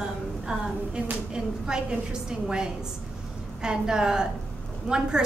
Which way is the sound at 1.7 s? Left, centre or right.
Centre.